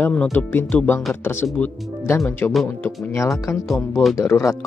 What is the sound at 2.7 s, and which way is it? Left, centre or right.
Speech, left.